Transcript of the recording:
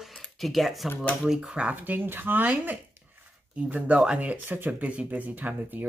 to get some lovely crafting time, even though, I mean, it's such a busy, busy time of the year.